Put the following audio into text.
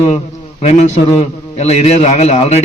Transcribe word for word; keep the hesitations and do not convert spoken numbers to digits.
Raimund sir ಎಲ್ಲ ಹಿರಿಯರು ಆಗಲ್ಲ ಆಲ್ರೆಡಿ.